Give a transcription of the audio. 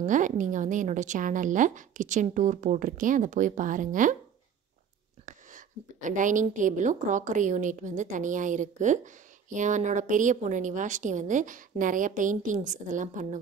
நீங்கள் வந்து என்னோடய சேனலில் கிச்சன் டூர் போட்டிருக்கேன், அதை போய் பாருங்கள். டைனிங் டேபிளும் க்ராக்கரி யூனிட் வந்து தனியாக இருக்குது. என்னோடய பெரிய பொண்ணு நிவாஷினி வந்து நிறையா பெயிண்டிங்ஸ் அதெல்லாம் பண்ணுவாள்.